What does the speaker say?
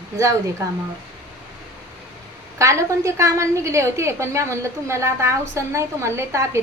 जाऊ दे कामावर. काल पण ते कामाला निघले होते, पण म्या म्हणलं तुम्हाला आता अवसान नाही, तुम्हाला लय ताप.